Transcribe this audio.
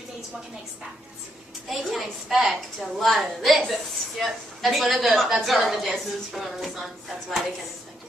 Days, what can they expect? They can expect a lot of this. Yep. That's one of the dances for one of the songs. That's why they can expect it.